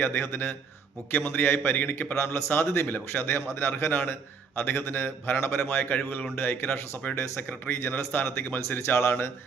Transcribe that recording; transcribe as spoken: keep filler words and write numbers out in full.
അദ്ദേഹത്തിന് മുഖ്യമന്ത്രിയായി പരിഗണിക്കപ്പെടാനുള്ള സാധ്യതയുമില്ല. പക്ഷേ അദ്ദേഹം അതിനർഹനാണ്. അദ്ദേഹത്തിന് ഭരണപരമായ കഴിവുകളുണ്ട്. ഐക്യരാഷ്ട്രസഭയുടെ സെക്രട്ടറി ജനറൽ സ്ഥാനത്തേക്ക് മത്സരിച്ച ആളാണ്.